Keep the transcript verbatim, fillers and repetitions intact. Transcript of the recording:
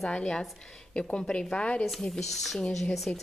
Aliás, eu comprei várias revistinhas de receitas.